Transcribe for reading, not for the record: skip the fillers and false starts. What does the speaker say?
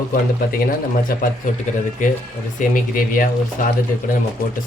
வந்து பார்த்திங்கன்னா நம்ம சப்பாத்தி தொட்டுக்கிறதுக்கு ஒரு செமி கிரேவியாக ஒரு சாதத்துக்கு கூட நம்ம போட்டு.